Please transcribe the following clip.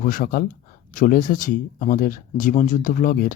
সকাল, চলে এসেছি আমাদের জীবনযুদ্ধ ব্লগের।